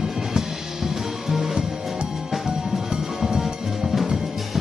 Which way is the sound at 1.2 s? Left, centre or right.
Centre.